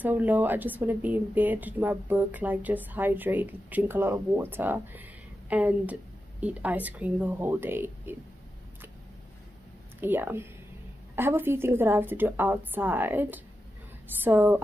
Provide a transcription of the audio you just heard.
So low, I just want to be in bed, read my book, like just hydrate, drink a lot of water, and eat ice cream the whole day. Yeah. I have a few things that I have to do outside, so.